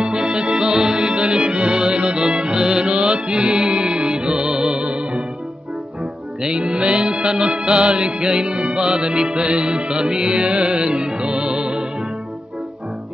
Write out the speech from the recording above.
Estoy del suelo donde he nacido, qué inmensa nostalgia invade mi pensamiento.